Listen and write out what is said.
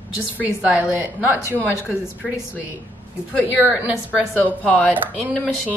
Just freestyle it, not too much because it's pretty sweet. You put your Nespresso pod in the machine.